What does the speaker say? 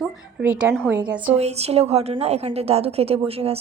Return হয়ে গেছে। তো এই ছিল ঘটনা। এখানটায় দাদু খেতে বসে গেছে।